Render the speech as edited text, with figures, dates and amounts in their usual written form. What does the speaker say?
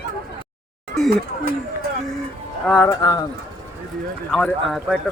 আর আমাদের কয়েকটা।